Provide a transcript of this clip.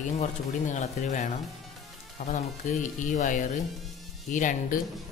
കുറച്ചുകൂടി നീളത്തിൽ വേണം. അപ്പോൾ നമുക്ക് ഈ വയറ് ഈ രണ്ട്